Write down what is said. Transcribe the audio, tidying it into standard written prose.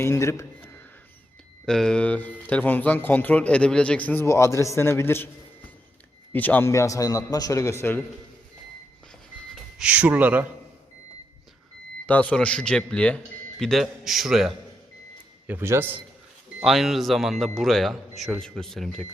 İndirip telefonunuzdan kontrol edebileceksiniz. Bu adreslenebilir iç ambiyans aydınlatma. Şöyle gösterelim. Şuralara, daha sonra şu cepliğe, bir de şuraya yapacağız. Aynı zamanda buraya şöyle göstereyim tekrar.